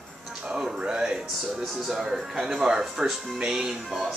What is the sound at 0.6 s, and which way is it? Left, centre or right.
Speech, centre.